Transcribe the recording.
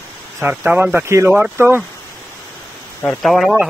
Saltaban de aquí lo alto, saltaban abajo.